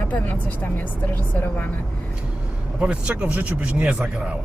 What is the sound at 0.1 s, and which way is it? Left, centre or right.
Speech, left.